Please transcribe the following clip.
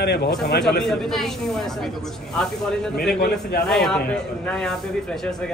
अरे बहुत हमारे कॉलेज से अभी तो कुछ नहीं हुआ है सर। आपके कॉलेज में तो मेरे कॉलेज से ज़्यादा होते हैं। ना यहाँ पे भी फ्रेशर्स वगैरह।